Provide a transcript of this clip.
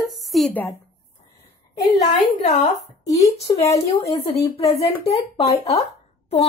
See that. In line graph, each value is represented by a point.